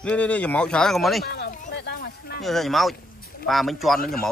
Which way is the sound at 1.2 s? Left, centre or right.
Left.